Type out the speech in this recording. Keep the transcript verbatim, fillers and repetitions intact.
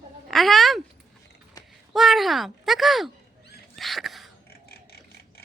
আরহাম, ও আরহাম, তাকাও তাকাও।